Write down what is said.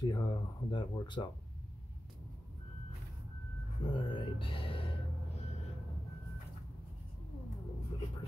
See how that works out. All right. A little bit of